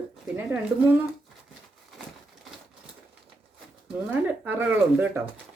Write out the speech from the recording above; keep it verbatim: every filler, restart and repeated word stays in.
പിന്നെ രണ്ട് മൂന്ന് മൂന്നാല് അറകളുണ്ട് കേട്ടോ.